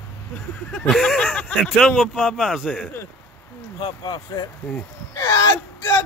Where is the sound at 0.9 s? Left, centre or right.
Centre.